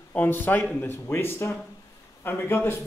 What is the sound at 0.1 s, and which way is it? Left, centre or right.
A man's voice, left.